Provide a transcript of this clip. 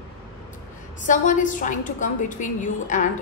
Someone is trying to come between you and